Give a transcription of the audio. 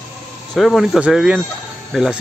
Se ve bonito, se ve bien. De la